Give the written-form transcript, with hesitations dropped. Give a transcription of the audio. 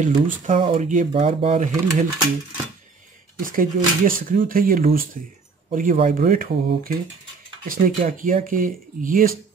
Loose था और ये बार बार हिल हिल के इसके जो ये स्क्रू थे ये लूज़ थे और ये वाइब्रेट हो हो के इसने क्या किया कि ये।